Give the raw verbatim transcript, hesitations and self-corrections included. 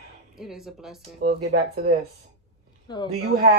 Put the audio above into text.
It is a blessing. So let's get back to this. Do you Oh, God. have